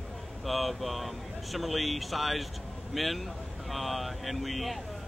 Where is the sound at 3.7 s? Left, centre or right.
Centre.